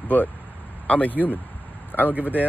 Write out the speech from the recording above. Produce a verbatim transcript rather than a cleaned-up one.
But I'm a human. I don't give a damn.